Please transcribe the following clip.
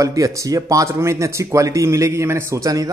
Quality अच्छी है। 5 रुपए में इतनी अच्छी क्वालिटी मिलेगी ये मैंने सोचा नहीं था।